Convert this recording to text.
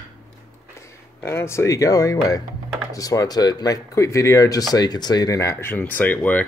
So there you go anyway. Just wanted to make a quick video just so you could see it in action, see it work.